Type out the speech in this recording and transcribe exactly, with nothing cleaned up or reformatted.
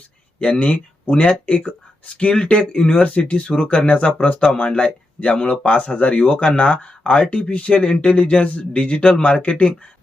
यांनी पुण्यात एक skill take university सुरू करण्याचा प्रस्ताव मांडलाय, ज्यामुळे पाच हजार युवकांना artificial intelligence, digital marketing.